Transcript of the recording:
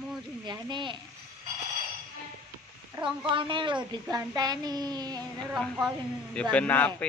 Singgane rongkone lho diganteni, rongko sing Ya ben apik.